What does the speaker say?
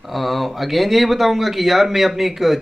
again यही बताऊंगा कि यार मैं अपनी एक